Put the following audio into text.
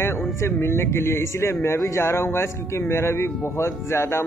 उनसे मिलने के लिए, इसलिए मैं भी जा रहा हूँ गाइस, क्योंकि मेरा भी बहुत ज़्यादा।